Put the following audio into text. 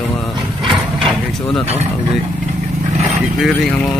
Mga kaigsuonan, no? Ang gi-clearing ang mga.